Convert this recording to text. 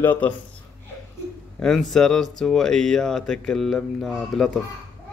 بلطف. إن سررت وإياه تكلمنا بلطف.